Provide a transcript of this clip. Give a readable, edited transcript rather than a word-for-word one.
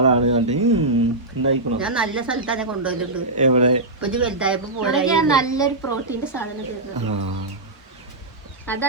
ആളാണ് കണ്ട് ഉണ്ടായിക്കണോ? ഞാൻ നല്ല സ്ഥലത്താണ് കൊണ്ടുപോയിട്ടുണ്ട്. എവിടെ? ഇപ്പൊ ഇജ്ജ് വലുതായപ്പോ പോരായി. ഞാൻ നല്ലൊരു പ്രോട്ടീന്റെ സാധനം തരുന്നത്. അതാണ്.